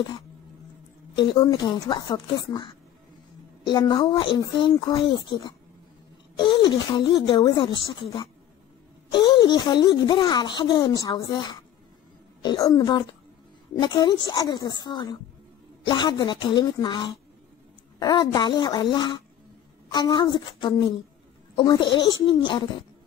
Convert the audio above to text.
الأم كانت واقفة وبتسمع. لما هو إنسان كويس كده، إيه اللي بيخليه يتجوزها بالشكل ده؟ إيه اللي بيخليه يجبرها على حاجة هي مش عاوزاها؟ الأم برضه ما كانتش قادرة تصفاله لحد ما اتكلمت معاه. رد عليها وقال لها أنا عاوزك تطمني وما تقلقيش مني أبدا.